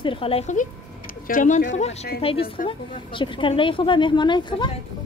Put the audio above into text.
خاله خوبی؟ جامان خوبه؟ شکر، پایدیس خوبه؟ شکر، کربلایی خوبه؟ مهمانای خوبه؟